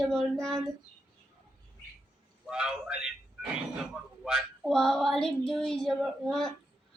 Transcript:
জবর নান। ওয়াও আলিফ দুই জবর ওয়ান। ওয়াও আলিফ দুই জবর ওয়ান।